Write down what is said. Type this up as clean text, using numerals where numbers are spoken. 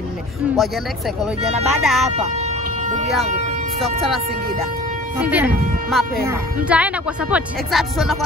Wajiandae kisaikolojia, na baada ya hapa, ndugu yangu, tutakutana Singida. Singida. Mapema. Mtaenda kwa support? Exactly, tunaenda kwa.